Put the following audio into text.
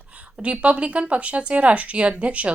Republican पक्षाचे राष्ट्रीय अध्यक्ष.